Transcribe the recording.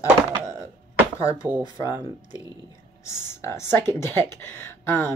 card pull from the second deck.